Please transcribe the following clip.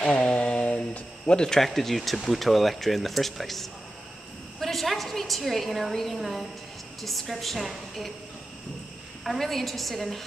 And what attracted you to Butoh Electra in the first place? What attracted me to it, you know, reading the description, I'm really interested in